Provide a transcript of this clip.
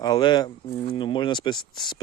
Але, ну, можна.